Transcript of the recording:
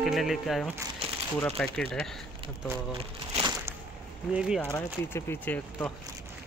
के लिए लेके आया हूँ, पूरा पैकेट है। तो ये भी आ रहा है पीछे पीछे एक तो।